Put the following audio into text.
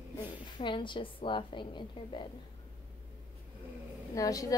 And Fran's just laughing in her bed. No, she's